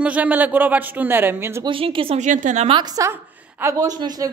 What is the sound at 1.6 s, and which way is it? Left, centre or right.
Speech, right.